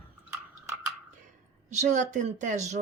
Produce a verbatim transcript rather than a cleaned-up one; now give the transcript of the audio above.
Желатин теж.